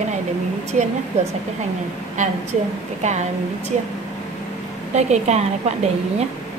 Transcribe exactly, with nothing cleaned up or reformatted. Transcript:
Cái này để mình đi chiên nhé, rửa sạch cái hành này, à chưa, cái cà này mình đi chiên. Đây cái cà này các bạn để ý nhé.